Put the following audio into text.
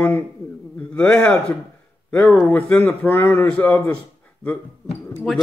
They were within the parameters of the.